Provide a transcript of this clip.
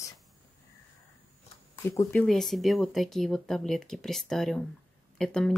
И купила я себе вот такие вот таблетки Престариум. Это мне.